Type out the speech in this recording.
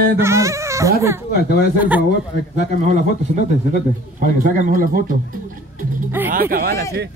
Espérate, Chuga, te voy a hacer el favor para que saque mejor la foto. Sentate, sentate. Para que saque mejor la foto. Ah, cabal, así.